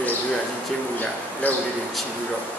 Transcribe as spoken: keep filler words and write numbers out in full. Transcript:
ရိုးရာယဉ်ကျေးမှုအရလက်အုပ်လေးတွေချီပြီးတော့။